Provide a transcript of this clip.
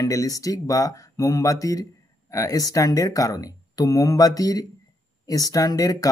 Candlestick বা মোমবাতির স্ট্যান্ডের কারণে। তো মোমবাতির স্ট্যান্ডের।